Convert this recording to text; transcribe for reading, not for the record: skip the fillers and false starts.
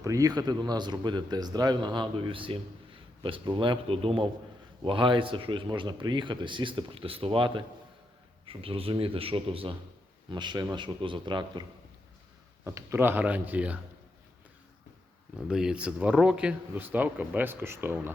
Приїхати до нас, зробити тест-драйв, нагадую всім. Без проблем, хто думав, вагається щось, можна приїхати, сісти, протестувати, щоб зрозуміти, що то за машина, що то за трактор. На трактора гарантія надається 2 роки, доставка безкоштовна.